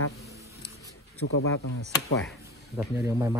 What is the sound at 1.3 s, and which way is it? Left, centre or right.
Speech, left.